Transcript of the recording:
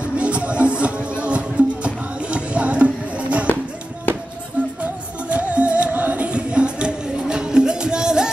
Mi corazón, María Reina, reina de los apóstoles, María Reina, reina de